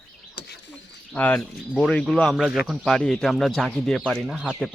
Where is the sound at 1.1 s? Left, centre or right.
Left.